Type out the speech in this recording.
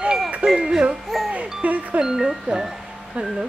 ขนลุก ขนลุกเหรอขนลุก